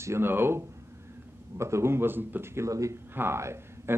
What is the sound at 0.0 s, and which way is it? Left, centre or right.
Speech, right.